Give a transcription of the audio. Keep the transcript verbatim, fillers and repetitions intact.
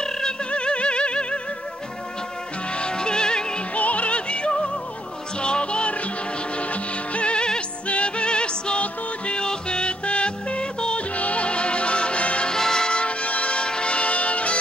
Ven por Dios a darme ese beso tuyo que te pido yo.